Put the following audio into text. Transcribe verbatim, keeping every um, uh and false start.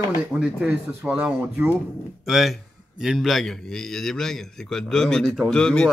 On, est, on était ce soir-là en duo. Ouais, il y a une blague. Il y a des blagues. C'est quoi? Dom et, Ouais, on était en duo. Dom Et